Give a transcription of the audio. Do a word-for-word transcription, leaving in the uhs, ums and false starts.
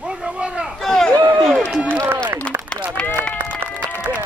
Wugga wugga! All right. Good job, guys.